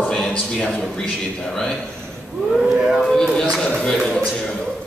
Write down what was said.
Fans, we have to appreciate that, right? Yeah. We also have Greg Nicotero.